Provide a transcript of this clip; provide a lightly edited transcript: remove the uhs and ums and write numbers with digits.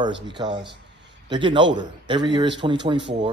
Because they're getting older. Every year is 2024.